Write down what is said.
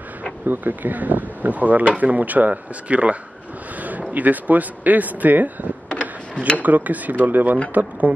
Creo que hay que enjuagarle, tiene mucha esquirla. Y después este, yo creo que si lo levanta,